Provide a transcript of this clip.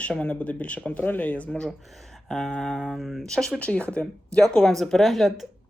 В мене буде більше контролю, і я зможу ще швидше їхати. Дякую вам за перегляд.